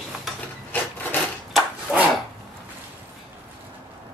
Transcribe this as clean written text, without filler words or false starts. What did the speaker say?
Wow.